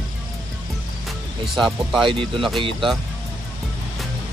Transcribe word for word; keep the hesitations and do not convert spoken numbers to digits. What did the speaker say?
May sapot tayo dito nakita.